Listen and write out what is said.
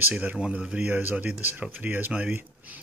See that in one of the videos I did, the setup videos maybe.